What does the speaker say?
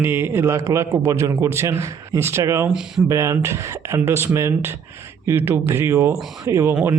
লাখ লাখ উপার্জন করছেন Instagram brand endorsement, YouTube video এবং।